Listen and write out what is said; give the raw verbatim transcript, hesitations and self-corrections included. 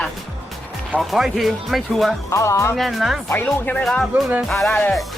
ขอเคาะอีกทีไม่ชัวร์ เอาเหรอ ไม่แน่นนะ ขออีกลูกใช่ไหมครับ อีกลูกหนึ่ง อ่าได้เลย